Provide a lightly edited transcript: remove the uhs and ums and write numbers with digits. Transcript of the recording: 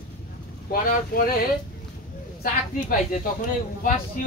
করার পরে চাকরি পাইছে, তখন এই উপাস্য।